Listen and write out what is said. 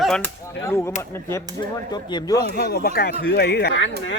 ก่อน ลูกก็มันเจ็บอยู่ มันจบเกมอยู่ เขาก็บ่กล้าถือไว้คือกันนะ